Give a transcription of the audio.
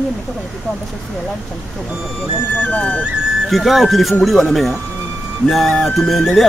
Mmekaa kwenye kikao ambacho si halali cha mtoto kuondokea, kwamba Kikao kilifunguliwa na meya na tumeendelea.